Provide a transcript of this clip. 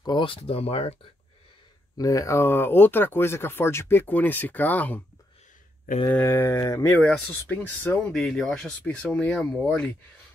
Gosto da marca, né? A outra coisa que a Ford pecou nesse carro é a suspensão dele. Eu acho a suspensão meio mole.